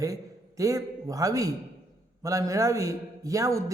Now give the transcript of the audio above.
ते व्हावी, मला मिळावी या.